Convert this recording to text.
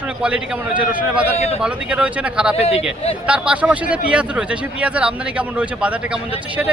রসুনের কোয়ালিটি কেমন রয়েছে, রসুনের বাজার কি একটু ভালো দিকে রয়েছে না খারাপের দিকে, তার পাশাপাশি যে পেঁয়াজ রয়েছে সেই পেঁয়াজের আমদানি কেমন রয়েছে, বাজারটা কেমন যাচ্ছে সেটা।